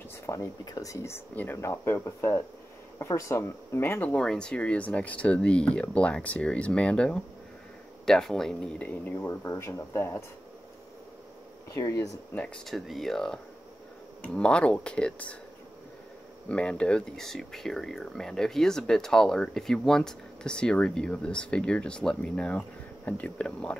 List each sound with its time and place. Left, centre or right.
0.3 s speech: left
1.3 s speech: left
1.6 s speech: left
4.1 s speech: centre
8.8 s speech: left
9.4 s speech: left
11.7 s speech: left
12.6 s speech: centre
16.4 s speech: centre